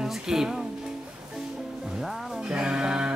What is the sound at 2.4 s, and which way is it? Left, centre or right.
Speech, right.